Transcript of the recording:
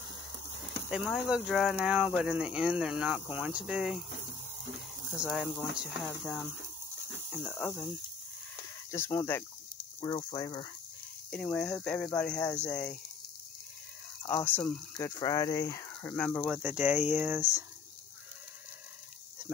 They might look dry now, but in the end they're not going to be, because I am going to have them in the oven. Just want that real flavor. Anyway, I hope everybody has a awesome Good Friday. Remember what the day is.